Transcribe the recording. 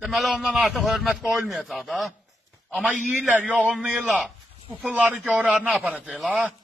Deməli, ondan artıq hörmət qoyulmayacaq da. Amma yeyirlər, yoğunlayırlar. Bu pulları gorarına aparacaqlar.